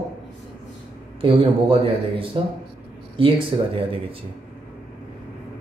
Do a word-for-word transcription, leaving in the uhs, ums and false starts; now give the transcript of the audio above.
그러니까 여기는 뭐가 돼야 되겠어? 이엑스가 돼야 되겠지.